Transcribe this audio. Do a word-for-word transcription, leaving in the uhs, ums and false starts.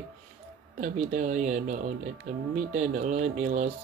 Tämä video aiheena on, että miten Laitilassa.